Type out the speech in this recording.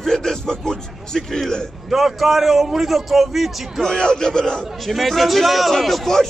Fie desfăcuți sicriile. Dar care au murit de COVID, Nu e adevărat. Și medicii legiști.